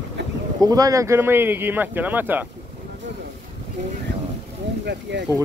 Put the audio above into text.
Buğdayla qırma eyni qiymətdir, ata. 10 qəpiyə.